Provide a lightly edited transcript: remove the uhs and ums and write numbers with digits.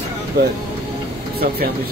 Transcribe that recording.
But some families.